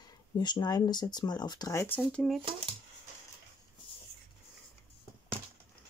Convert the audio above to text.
Wir schneiden das jetzt mal auf 3 cm.